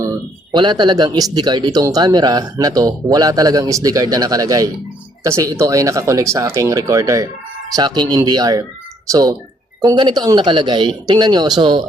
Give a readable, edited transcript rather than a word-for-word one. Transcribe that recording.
Wala talagang SD card itong camera na to, wala talagang SD card na nakalagay. Kasi ito ay nakakonect sa aking recorder, sa aking NVR. So, kung ganito ang nakalagay, tingnan nyo, so